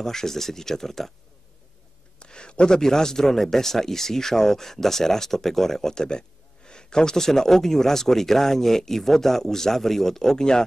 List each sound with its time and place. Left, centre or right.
0.0 s speech: centre
2.1 s a sound: left
2.8 s speech: centre